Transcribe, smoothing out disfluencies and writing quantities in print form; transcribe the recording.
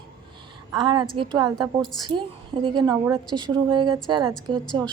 আর আজকে একটু আলতা পরছি। এদিকে নবরাত্রি শুরু হয়ে গেছে, আর আজকে হচ্ছে।